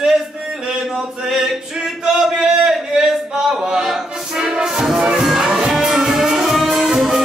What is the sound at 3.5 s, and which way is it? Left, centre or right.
Music, centre.